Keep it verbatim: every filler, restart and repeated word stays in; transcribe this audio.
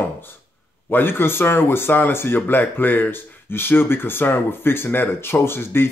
While you're concerned with silencing your black players, you should be concerned with fixing that atrocious defense.